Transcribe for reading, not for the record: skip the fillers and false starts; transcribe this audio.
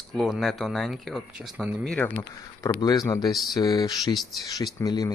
Скло не тоненьке, от чесно не міряв, ну приблизно десь 6 мм.